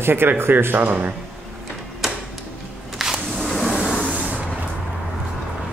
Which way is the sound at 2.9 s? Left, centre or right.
Centre.